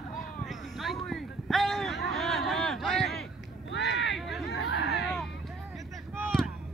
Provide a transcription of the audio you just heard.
Hey! Hey! Get there, come on!